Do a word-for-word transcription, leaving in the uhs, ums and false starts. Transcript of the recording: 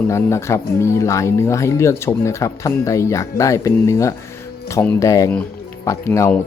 นั้นนะครับ มีหลายเนื้อให้เลือกชมนะครับ ท่านใดอยากได้เป็นเนื้อ ทองแดงปัดเงา